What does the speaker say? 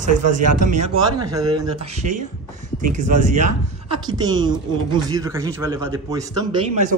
Só esvaziar também agora, né? A geladeira ainda tá cheia, tem que esvaziar. Aqui tem alguns vidros que a gente vai levar depois também, mas eu